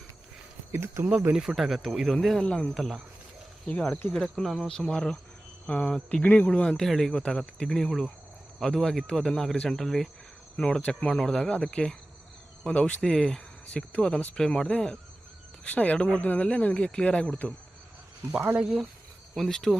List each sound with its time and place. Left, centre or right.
0.7 s speech: right
1.4 s speech: centre
2.1 s speech: centre
4.1 s speech: centre
6.2 s speech: left
6.5 s speech: centre
18.5 s speech: centre
19.4 s speech: centre